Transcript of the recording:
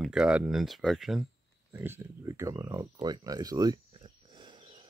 Garden inspection. Things seem to be coming out quite nicely.